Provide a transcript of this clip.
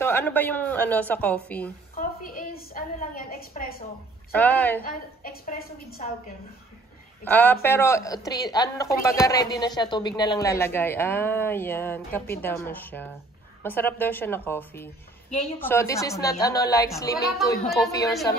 So, ano ba yung ano sa coffee? Coffee is, ano lang yan, espresso. So, Ay. Espresso with sour. Ah, pero three, ano, kumbaga ready na siya, tubig na lang lalagay. Ah, yan. Kape daw siya. Masarap daw siya na coffee. So, this is not ano like slimming coffee or something.